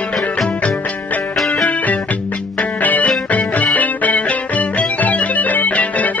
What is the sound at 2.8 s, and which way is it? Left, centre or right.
Music, left.